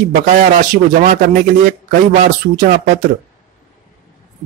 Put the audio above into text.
बकाया राशि को जमा करने के लिए कई बार सूचना पत्र।